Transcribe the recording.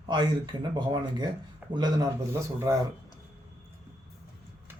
ஆயிருக்குன்னு பகவான் இங்கே உள்ளது 40 சொல்கிறார்.